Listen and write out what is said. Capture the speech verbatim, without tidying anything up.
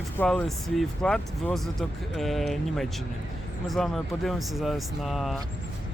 Вклали свій вклад в розвиток е, Німеччини. Ми з вами подивимося зараз на.